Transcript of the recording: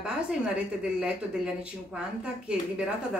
Base è una rete del letto degli anni 50 che, liberata dalla